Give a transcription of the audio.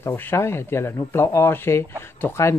Tau saib hais tias lawm hnub plaub ob seb tus qaib.